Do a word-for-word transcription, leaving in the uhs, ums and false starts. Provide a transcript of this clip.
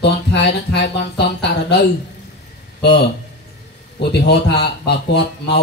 តនខែហ្នឹងខែបនសំតរដូវបើឧទាហរណ៍ថាបើគាត់មក។